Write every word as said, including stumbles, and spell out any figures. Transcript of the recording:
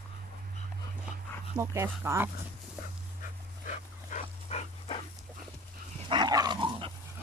Mokeskaan.